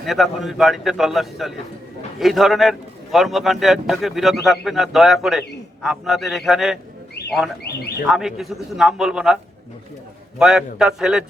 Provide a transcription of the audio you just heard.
নেতাকর্মীর বাড়িতে তল্লাশি চালিয়েছে। এই ধরনের কর্মকাণ্ডের থেকে বিরত থাকবেন। আর দয়া করে আপনাদের এখানে আমি কিছু কিছু নাম বলবো না, কয়েকটা ছেলে।